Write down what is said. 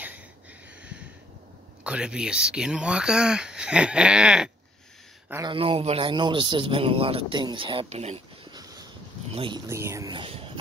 Could it be a skinwalker? I don't know, but I noticed there's been a lot of things happening lately, and